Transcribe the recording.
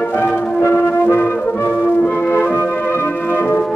(no speech)